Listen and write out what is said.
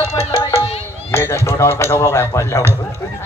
पडलं बाई. ये त्या तोंडावर कसं बघाय पडल्यावर.